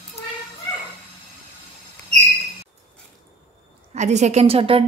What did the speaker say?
ଆଜି second Saturday.